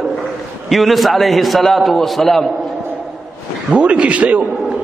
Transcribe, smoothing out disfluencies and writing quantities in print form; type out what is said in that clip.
یونس علیه الصلاة والسلام ګوري کشته یو.